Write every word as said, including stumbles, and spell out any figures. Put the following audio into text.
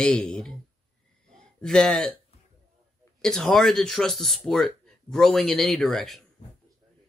Made that it's hard to trust the sport growing in any direction.